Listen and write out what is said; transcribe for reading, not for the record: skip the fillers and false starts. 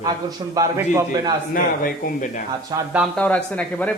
আকর্ষণ বাড়বে, কমবে না আজকে? না ভাই, কমবে না। আচ্ছা, আর দামটাও রাখছেন একেবারে।